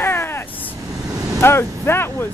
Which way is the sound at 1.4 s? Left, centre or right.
Left.